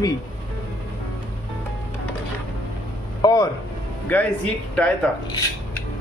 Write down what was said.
और गाइस ये टाई था।